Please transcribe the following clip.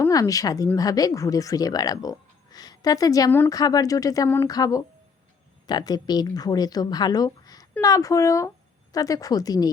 আমি স্বাধীনভাবে ঘুরে ফিরে বেড়াবো। তাতে যেমন খাবার জোটে তেমন খাবো। তাতে পেট ভরে তো ভালো, না ভরেও তাতে ক্ষতি নেই।